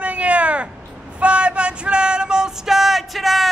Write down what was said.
Here. 500 animals died today.